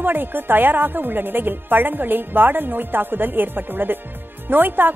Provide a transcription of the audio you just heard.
அறுவடைக்கு தயாராக உள்ள நிலையில் பழங்களில் வாடல் நோய் தாக்குதல் ஏற்பட்டுள்ளது. நோய்.